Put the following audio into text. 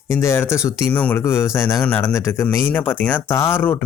இந்த இடத்த சுற்றியுமே உங்களுக்கு விவசாயம் தாங்க நடந்துட்டுருக்கு. மெயினாக பார்த்தீங்கன்னா தார் ரோட்.